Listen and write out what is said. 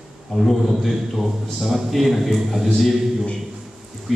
A loro ho detto stamattina che ad esempio, e qui